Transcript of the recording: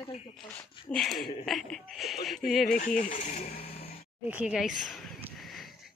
ये देखिए, देखिए गाइस।